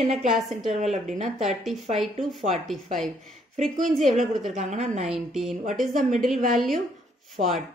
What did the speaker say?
என்ன class interval அப்படின்னா 35 to 45. Frequency எவ்வளோ கொடுத்துருக்காங்கன்னா 19. What is the middle value? 40.